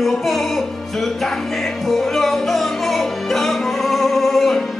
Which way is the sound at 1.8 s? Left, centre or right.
Centre.